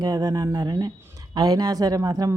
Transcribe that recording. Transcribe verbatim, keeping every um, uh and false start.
కాదని అన్నారని. అయినా సరే మాత్రం.